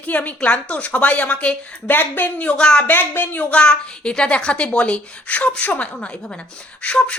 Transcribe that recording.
আমি ক্লান্ত। সবাই আমাকে back bend yoga, back bend yoga এটা দেখাতে বলে সব সময়। ও না, এভাবে না, সব।